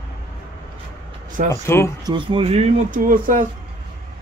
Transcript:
Sad A tu? Tu smo, živimo tu od sad.